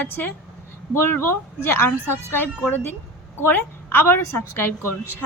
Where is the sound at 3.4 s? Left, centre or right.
Left.